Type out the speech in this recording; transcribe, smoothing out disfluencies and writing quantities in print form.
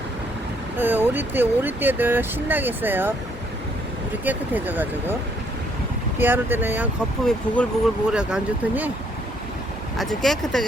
오리떼들 신나게 했어요. 물이 깨끗해져가지고. 비 안 올 때는 그냥 거품이 부글부글부글 해서 안 좋더니 아주 깨끗하게.